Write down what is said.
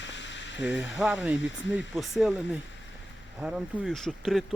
Гарний, міцний, посилений. Гарантую, що 3